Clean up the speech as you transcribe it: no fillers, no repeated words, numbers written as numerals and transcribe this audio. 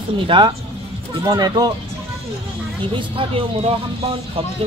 습니다. 이번에도 DB 스타디움으로 한번 검증.